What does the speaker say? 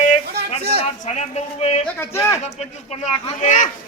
7.5, 8, 8.5, 9 रुपये, 1000, 25, 50, 11 रुपये.